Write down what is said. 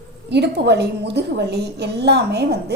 இடுப்பு வலி, முதுகு வலி எல்லாமே வந்து.